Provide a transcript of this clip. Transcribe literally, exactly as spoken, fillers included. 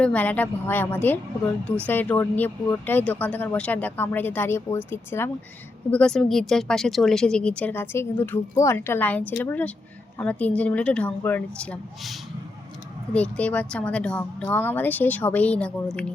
মেলাটা হয় আমাদের পুরো দু সাইড রোড নিয়ে পুরোটাই দোকান দোকান বসে। আর দেখো আমরা যে দাঁড়িয়ে পোজ দিচ্ছিলাম, because আমি গির্জার পাশে চলে এসেছি, গির্জার কাছে কিন্তু ঢুকবো, অনেকটা লাইন ছিল বলে আমরা তিনজন মিলে একটু ঢং করে নিচ্ছিলাম। দেখতেই পাচ্ছ আমাদের ঢং, ঢং আমাদের শেষ হবেই না কোনোদিনই।